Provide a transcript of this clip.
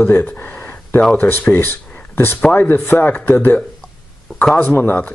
With it, the outer space. Despite the fact that the cosmonaut